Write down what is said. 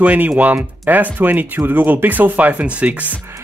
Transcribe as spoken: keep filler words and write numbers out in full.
twenty-one, S twenty-two, the Google Pixel five and six.